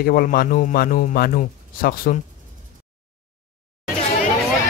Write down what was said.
কেৱল মানুহ, মানুহ, মানুহ, চাওকচোন।